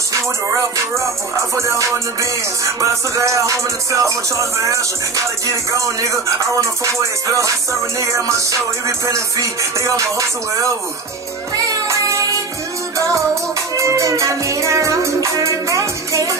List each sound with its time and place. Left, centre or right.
0.1 s music: right